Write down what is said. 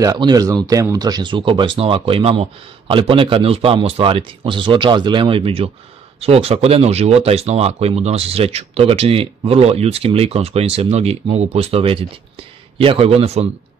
Univerzalnu temu unutrašnjeg sukoba i snova koje imamo, ali ponekad ne uspavamo ostvariti. On se suočava s dilemom između svog svakodnevnog života i snova koji mu donosi sreću. To ga čini vrlo ljudskim likom s kojim se mnogi mogu poistovetiti. Iako je Goldenford